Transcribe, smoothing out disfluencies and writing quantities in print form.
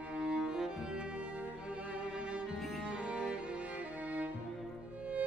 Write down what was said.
(no speech)